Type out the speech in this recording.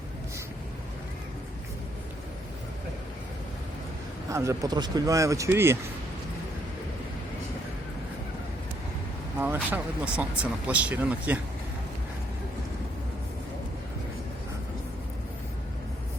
А вже потрошку Львові вечоріє. Але ще видно сонце на площі Ринок є.